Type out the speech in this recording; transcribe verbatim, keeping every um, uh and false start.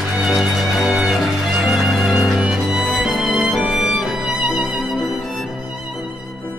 (no speech)